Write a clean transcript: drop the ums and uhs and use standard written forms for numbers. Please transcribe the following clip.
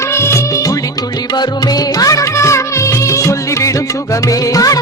துள்ளி துள்ளி வருமே சொல்லிவிடும் சுகமே.